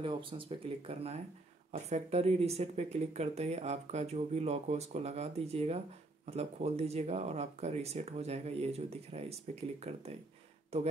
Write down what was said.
Options पे click करना है और फैक्ट्री रीसेट पे क्लिक करते ही आपका जो भी लॉक हो उसको लगा दीजिएगा, मतलब खोल दीजिएगा और आपका रीसेट हो जाएगा। ये जो दिख रहा है इस पर क्लिक करते ही। तो।